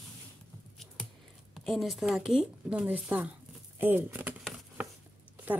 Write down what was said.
En esta de aquí, donde está el